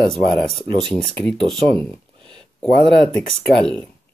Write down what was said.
Las varas, los inscritos son: Cuadra Texcal.